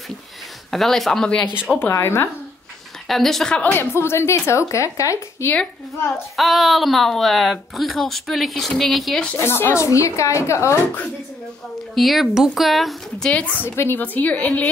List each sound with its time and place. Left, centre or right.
0.7 s a woman's voice: centre
1.8 s a woman's voice: left
3.1 s a woman's voice: centre
3.6 s a woman's voice: left
6.3 s a woman's voice: centre
9.4 s a woman's voice: left
9.8 s a woman's voice: left
11.9 s a woman's voice: centre
13.3 s speech: left
13.7 s speech: left